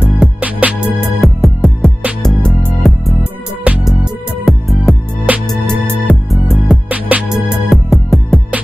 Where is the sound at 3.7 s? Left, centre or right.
Right.